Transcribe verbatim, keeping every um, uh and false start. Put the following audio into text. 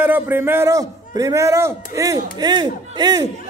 Primero, primero, y, y, y.